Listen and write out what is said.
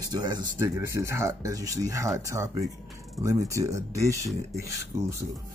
Still has a sticker that says hot, as you see, Hot Topic limited edition exclusive.